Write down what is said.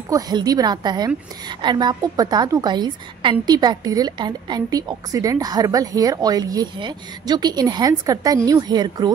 को हेल्दी बनाता है। एंड मैं आपको बता दूं guys, anti bacterial and antioxidant herbal hair oil ये है जो कि इन्हेंस करता है new hair growth.